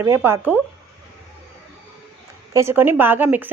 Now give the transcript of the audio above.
కరివేపాకు వేసుకొని బాగా మిక్స్.